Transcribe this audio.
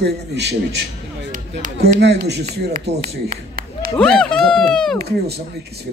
Ivanišević, koji najduže svira to od svih. Ne, zapravo, u krivu sam, Niki svira.